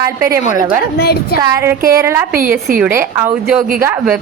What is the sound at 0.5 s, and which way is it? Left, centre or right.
Speech, centre.